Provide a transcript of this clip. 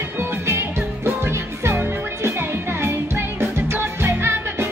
ผู้ดีผู้หญิงโสดไม่ว่าที่ไหนไหนไม่รู้จะโทษใครอ้างแบบนี้